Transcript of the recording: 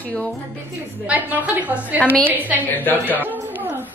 שיעור. אתמול חתיכות. עמית. דווקא.